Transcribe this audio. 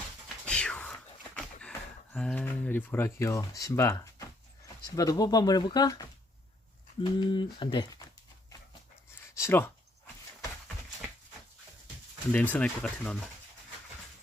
귀여워. 아, 우리 보라 귀여워. 심바. 심바도 뽀뽀 한번 해볼까? 안 돼. 싫어. 냄새 날 것 같아, 너는.